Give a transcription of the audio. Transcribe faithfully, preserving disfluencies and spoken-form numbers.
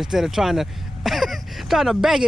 Instead of trying to trying to bag it.